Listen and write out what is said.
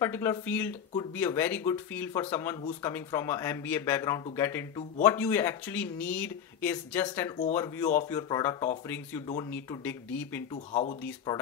Particular field could be a very good field for someone who's coming from an MBA background to get into. What you actually need is just an overview of your product offerings. You don't need to dig deep into how these product